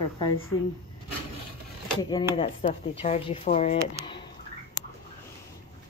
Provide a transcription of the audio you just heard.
Pricing. Take any of that stuff, they charge you for it.